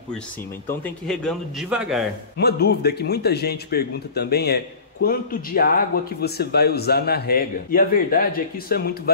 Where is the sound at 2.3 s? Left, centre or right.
Left.